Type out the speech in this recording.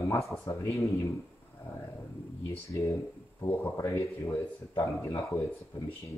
Масло со временем, если плохо проветривается там, где находится помещение.